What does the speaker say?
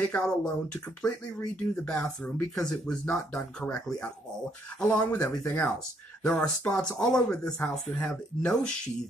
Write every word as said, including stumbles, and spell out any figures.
Take out a loan to completely redo the bathroom because it was not done correctly at all, along with everything else. There are spots all over this house that have no sheath.